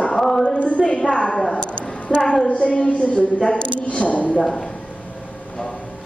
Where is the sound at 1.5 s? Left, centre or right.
Left.